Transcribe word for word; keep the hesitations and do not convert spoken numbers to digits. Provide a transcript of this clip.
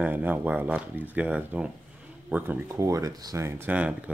Now why a lot of these guys don't work and record at the same time, because